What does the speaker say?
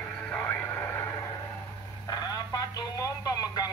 Rapat umum pemegang.